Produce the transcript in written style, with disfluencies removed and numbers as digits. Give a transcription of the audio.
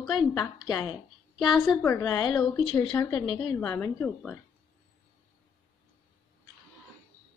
का इम्पैक्ट क्या है, क्या असर पड़ रहा है लोगों की छेड़छाड़ करने का एनवायरनमेंट के ऊपर।